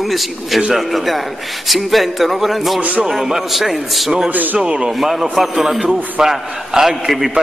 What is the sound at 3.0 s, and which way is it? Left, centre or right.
A man's voice, centre.